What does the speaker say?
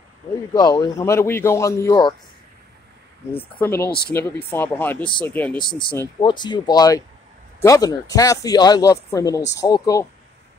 There you go. No matter where you go on New York, the criminals can never be far behind. This, again, this incident brought to you by Governor Kathy I Love Criminals Hochul.